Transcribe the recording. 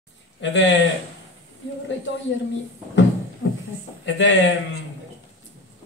Ed è... Io vorrei togliermi. Okay. Ed è.